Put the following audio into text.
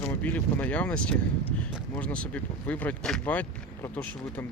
Автомобілів по наявності можна собі вибрати, придбати, про те, що ви там.